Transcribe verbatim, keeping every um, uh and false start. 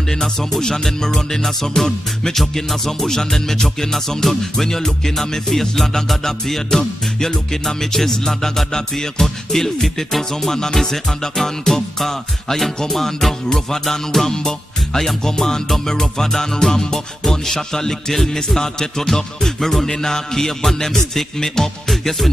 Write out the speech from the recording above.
In a some bush and then me run in a some run. Me chuck in a some bush and then me chuck in a some dirt. When you looking at me face, lad, I got a pay dirt. You looking at me chest, lad, I got a pay cut. Kill fifty thousand man and me say under handcuff car. I am commando, rougher than Rambo. I am commando, me rougher than Rambo. Gunshot a lick till me started to duck. Me run in a cave and them stick me up. Yes, when